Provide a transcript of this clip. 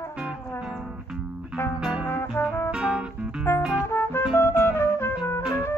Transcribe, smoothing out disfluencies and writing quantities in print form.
(no speech)